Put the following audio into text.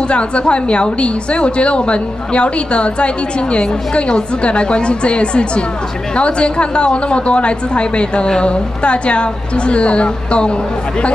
长这块苗栗，所以我觉得我们苗栗的在地青年更有资格来关心这些事情。然后今天看到那么多来自台北的大家，就是懂很。